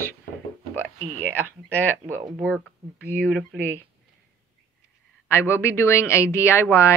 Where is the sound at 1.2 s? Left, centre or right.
Centre.